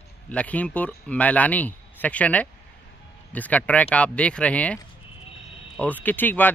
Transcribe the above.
Lakhimpur Mailani section है जिसका track आप देख रहे हैं, और उसके ठीक बाद।